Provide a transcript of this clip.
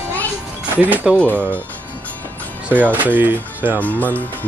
呢啲刀啊，44、45蚊。